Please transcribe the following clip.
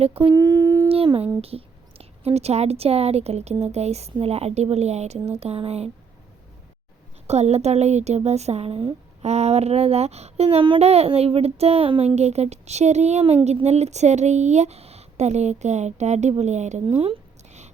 ഒരു കുഞ്ഞ് മങ്കി ഇങ്ങനെ ചാടി ചാടി കളിക്കുന്നു ഗൈസ്. നല്ല അടിപൊളിയായിരുന്നു കാണാൻ. കൊല്ലത്തുള്ള യൂട്യൂബേഴ്സാണ്. അവരുടേതാ ഇത് നമ്മുടെ ഇവിടുത്തെ മങ്കിയെക്കാട്ടി ചെറിയ മങ്കി, നല്ല ചെറിയ തലയൊക്കെ ആയിട്ട് അടിപൊളിയായിരുന്നു.